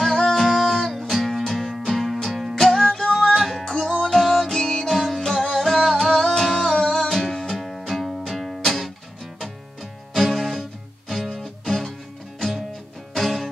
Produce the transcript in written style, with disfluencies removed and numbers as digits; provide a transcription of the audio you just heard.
Gagawan ko lagi ng paraan.